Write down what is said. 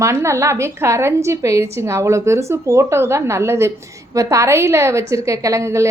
மண்ணெல்லாம் அப்படியே கரைஞ்சி போயிடுச்சுங்க. அவ்வளோ பெருசு போட்டது தான் நல்லது. இப்போ தரையில் வச்சுருக்க கிழங்குகள்.